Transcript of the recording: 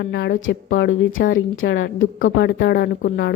చెప్పాడు. విచారించాడు. దుఃఖపడతాడనుకున్నాడు.